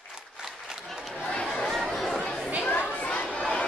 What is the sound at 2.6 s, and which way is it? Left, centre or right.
Chatter, left.